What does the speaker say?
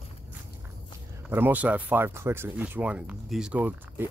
But I'm also at 5 clicks in each one. These go.